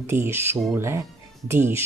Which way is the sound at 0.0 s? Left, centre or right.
Centre.